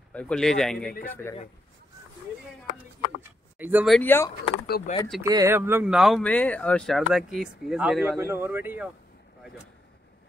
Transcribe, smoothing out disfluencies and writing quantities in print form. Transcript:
और इनको ले जाएंगे किस पे करके। ऐसा बैठ जाओ। तो बैठ चुके हैं हम लोग नाव में और शारदा की एक्सपीरियंस लेने वाले हैं। और बैठिए, आओ।